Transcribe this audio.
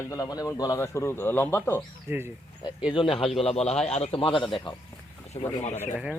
হাঁসগোলা বলে, এবং গলাটা সরু লম্বা তো, জি জি, এই জন্য হাঁসগোলা বলা হয়। আর হচ্ছে মাথাটা দেখাও, মাথাটা দেখেন।